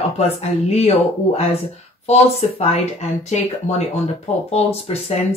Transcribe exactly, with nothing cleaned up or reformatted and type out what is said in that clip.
Op als een Leo who has falsified and take money on the false pretense.